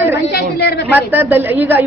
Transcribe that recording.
ಮತ್ತ ಈಗ.